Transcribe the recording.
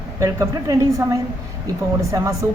Welcome to trending சமையல். இப்போ ஒரு செம.